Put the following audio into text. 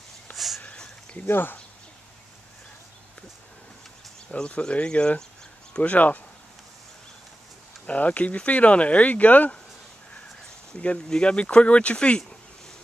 Keep going. Other foot, there you go. Push off. Keep your feet on it. There you go. You got to be quicker with your feet.